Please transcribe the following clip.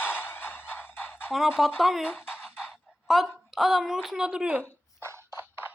Ana patlamıyor. Adam lootunda duruyor.